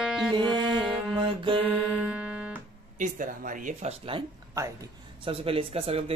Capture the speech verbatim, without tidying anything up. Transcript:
ले मगर, इस तरह हमारी ये फर्स्ट लाइन आएगी। सबसे पहले इसका सरगम।